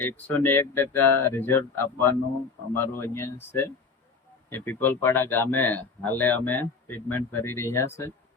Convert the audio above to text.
101% result આપવાનું અમારું અહીંયા છે. એ પીપલપાડા ગામે હાલે અમે ટ્રીટમેન્ટ કરી રહ્યા છે.